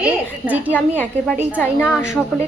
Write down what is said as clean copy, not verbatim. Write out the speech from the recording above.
যেটি আমি একেবারেই চাই না। আর সকলে।